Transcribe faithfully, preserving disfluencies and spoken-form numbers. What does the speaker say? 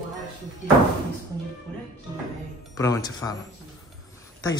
Eu acho que ele vai ter escondido por aqui, velho. Por onde você fala? Thaís,